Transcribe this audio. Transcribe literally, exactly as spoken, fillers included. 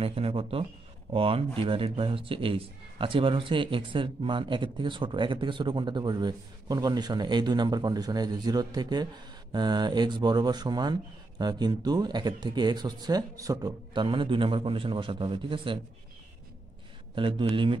এখানে কত? One divided by হচ্ছে এইচ। আচ্ছা, এবার হচ্ছে এক্স এর মান একের থেকে ছোট, একের থেকে ছোট কোনটাতে বসবে, কোন কন্ডিশনে? এই দুই নম্বর কন্ডিশনে, এই যে জিরোর থেকে এক্স বড় বা সমান, কিন্তু একের থেকে এক্স হচ্ছে ছোট, তার মানে দুই নম্বর কন্ডিশনে বসাতে হবে, ঠিক আছে? তাহলে দুই লিমিট।